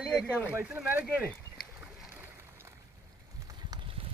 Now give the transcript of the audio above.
പൈസ മേലെ കേറി.